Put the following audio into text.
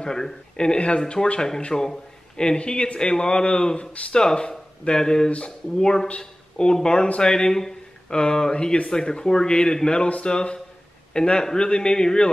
Cutter, and it has a torch height control. And he gets a lot of stuff that is warped, old barn siding. He gets like the corrugated metal stuff, and that really made me realize.